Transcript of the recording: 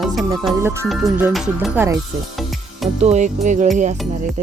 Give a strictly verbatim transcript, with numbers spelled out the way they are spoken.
संध्याकाळी लक्ष्मीपूजनसुद्धा करायचं आहे, मग तो एक वेगळं हे असणार आहे.